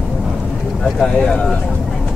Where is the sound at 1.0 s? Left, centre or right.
Centre.